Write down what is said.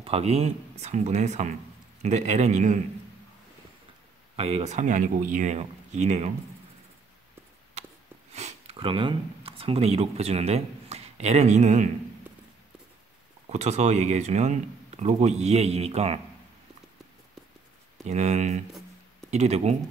곱하기 3분의 3. 근데 ln2는 아, 얘가 3이 아니고 2네요. 2네요. 그러면 3분의 2로 곱해주는데 ln2는 고쳐서 얘기해주면 로그 2의 2니까 얘는 1이 되고.